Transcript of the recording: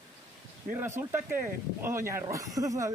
Y resulta que, oh, doña Rosa.